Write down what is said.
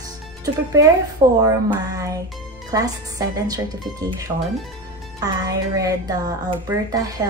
To prepare for my Class 7 certification, I read the Alberta